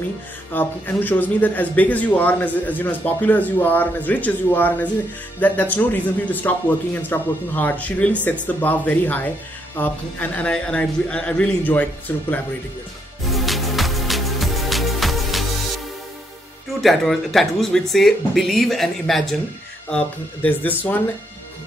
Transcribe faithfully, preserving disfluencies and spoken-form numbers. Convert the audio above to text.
Me, uh, and who shows me that as big as you are and as, as you know, as popular as you are and as rich as you are, and as that, that's no reason for you to stop working and stop working hard. She really sets the bar very high, uh, and, and I and I, I really enjoy sort of collaborating with her. Two tattoo, tattoos which say believe and imagine. Uh, there's this one.